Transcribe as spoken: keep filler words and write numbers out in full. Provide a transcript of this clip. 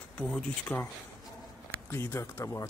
Pohodička, klídek, tabáček.